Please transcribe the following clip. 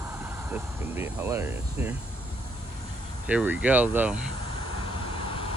This is gonna be hilarious here. Here we go, though.